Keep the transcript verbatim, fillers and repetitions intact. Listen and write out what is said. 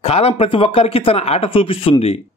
కాలం ప్రతి ఒక్కరికి తన ఆట చూపిస్తుంది.